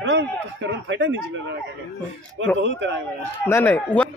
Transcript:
Run phyta नहीं ছিল लड़का के और बहुत राग लगा। नहीं।